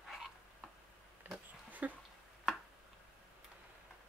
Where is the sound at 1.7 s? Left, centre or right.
Right.